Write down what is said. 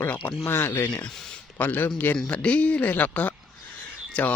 ร้อนมากเลยเนี่ย พอเริ่มเย็นพอดีเลยเราก็ จอ